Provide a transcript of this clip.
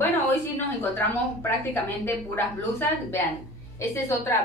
Bueno, hoy sí nos encontramos prácticamente puras blusas. Vean, esta es otra